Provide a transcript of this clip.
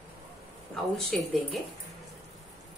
Owl shape देंगे।